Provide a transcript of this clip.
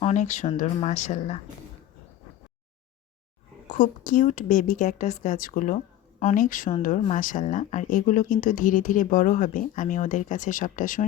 অনেক সুন্দর মাশাল্লাহ। খুব cute baby cactus গাছগুলো অনেক সুন্দর মাশাল্লাহ। আর এগুলো কিন্তু ধীরে ধীরে বড় হবে, আমি ওদের কাছে সবটা শুনে।